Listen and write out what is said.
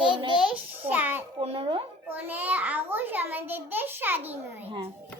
দেশ 15 15 আগস্ট আমাদের দেশ স্বাধীন হয়। হ্যাঁ।